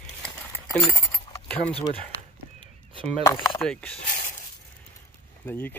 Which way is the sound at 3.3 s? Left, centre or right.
Centre.